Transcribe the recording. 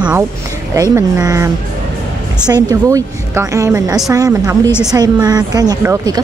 Hộ để mình xem cho vui. Còn ai mình ở xa mình không đi xem ca nhạc được thì có.